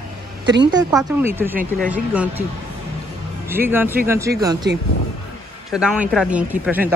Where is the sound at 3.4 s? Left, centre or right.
Centre.